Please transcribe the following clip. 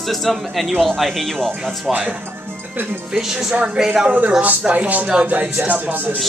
System, and you all, I hate you all. That's why. Fishes aren't made out of There were spikes blocks that fall in the down when you step on them.